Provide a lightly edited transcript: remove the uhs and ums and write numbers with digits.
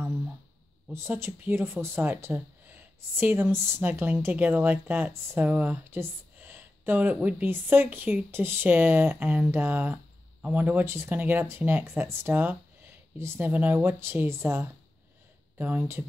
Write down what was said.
Was such a beautiful sight to see them snuggling together like that. So just thought it would be so cute to share, and I wonder what she's going to get up to next, that star. You just never know what she's going to